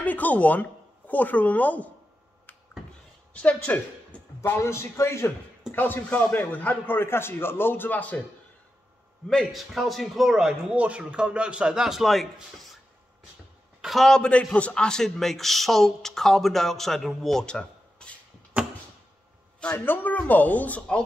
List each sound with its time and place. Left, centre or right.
0.0 s speech: left
3.3 s a woman's voice: centre
4.6 s a man's voice: left
5.7 s a man's voice: left
9.3 s a man's voice: centre
13.7 s a man's voice: centre
19.6 s a man's voice: left